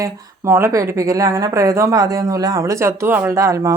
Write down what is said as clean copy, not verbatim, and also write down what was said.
മോളെ പേടിപ്പിക്കില്ല, അങ്ങനെ പ്രേതവും ബാധയൊന്നുമില്ല, അവൾ ചത്തു, അവളുടെ ആത്മാവ്.